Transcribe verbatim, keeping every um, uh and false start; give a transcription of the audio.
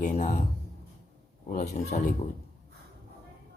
Na orasyon sa likod.